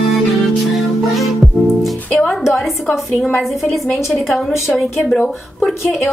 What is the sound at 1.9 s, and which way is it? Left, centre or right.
Music, left.